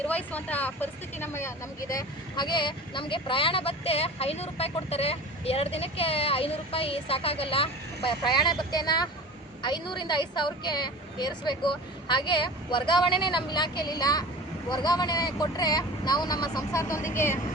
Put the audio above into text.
ನಿರ್ವಹಿಸುವಂಥ ಪರಿಸ್ಥಿತಿ ನಮಗಿದೆ. ಹಾಗೆ ನಮಗೆ ಪ್ರಯಾಣ ಭತ್ಯೆ 500 ರೂಪಾಯಿ ಕೊಡ್ತಾರೆ. 2 ದಿನಕ್ಕೆ 500 ರೂಪಾಯಿ ಸಾಕಾಗಲ್ಲ. ಪ್ರಯಾಣ ಭತ್ಯೆನ 500ರಿಂದ 5,000ಕ್ಕೆ ಏರಿಸಬೇಕು. ಹಾಗೆ ವರ್ಗಾವಣೆನೇ ನಮ್ಮ ಇಲಾಖೆಯಲ್ಲಿಲ್ಲ. ವರ್ಗಾವಣೆ ಕೊಟ್ಟರೆ ನಾವು ನಮ್ಮ ಸಂಸಾರದೊಂದಿಗೆ.